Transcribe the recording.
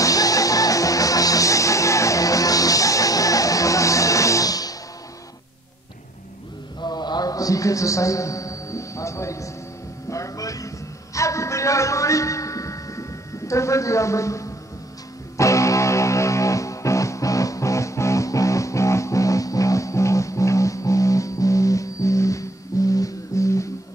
Secret Society. Our buddies. Our buddies. Everybody, our buddy. Everybody, our buddy.